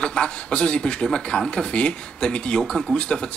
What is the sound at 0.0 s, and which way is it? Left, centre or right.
A man's voice, left.